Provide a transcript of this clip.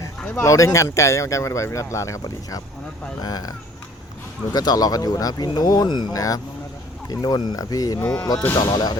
เราได้งานไกลเหมือนกันมาไปพี่นัทลานะครับสวัสดีครับ นุ่นก็จอดรอกันอยู่นะ พี่นุ่นนะครับ พี่นุ่นอ่ะพี่นุรถจะจอดรอแล้ว